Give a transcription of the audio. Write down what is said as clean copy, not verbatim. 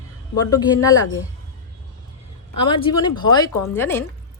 বড্ড ঘেন্না লাগে। আমার জীবনে ভয় কম জানেন।